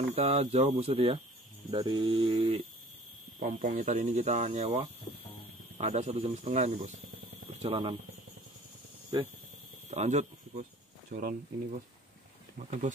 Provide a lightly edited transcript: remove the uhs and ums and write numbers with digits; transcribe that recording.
Kita jauh bos tadi ya. Dari Pompong tadi ini kita nyewa ada 1,5 jam ini bos perjalanan. Oke, kita lanjut bos. Joran ini bos, makan bos.